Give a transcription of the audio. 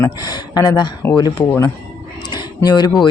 അങ്ങനെതാ ഓല് പോണ്. ഇനി ഓല് പോയി.